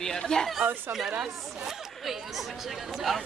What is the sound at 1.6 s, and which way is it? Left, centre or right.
Chatter, centre.